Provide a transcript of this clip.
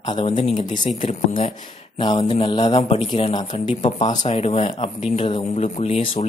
அதை வந்து நீங்கள் திசை திருப்புங்க. நான் வந்து நல்லா தான் படிக்கிறேன், நான் கண்டிப்பாக பாஸ் ஆகிடுவேன் அப்படின்றத உங்களுக்குள்ளேயே சொல்லி.